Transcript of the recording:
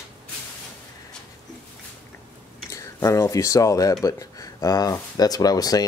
I don't know if you saw that, but that's what I was saying.